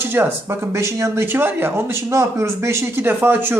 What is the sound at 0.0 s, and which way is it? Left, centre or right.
Speech, right.